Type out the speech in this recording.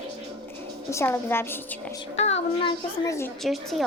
İnşallah güzel bir şey çıkar. Aa, bunun arkasında cırtı yok.